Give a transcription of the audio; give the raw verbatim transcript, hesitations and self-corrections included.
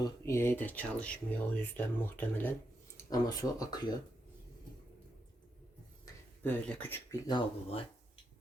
Yeri de çalışmıyor o yüzden muhtemelen. Ama su akıyor. Böyle küçük bir lavabo var.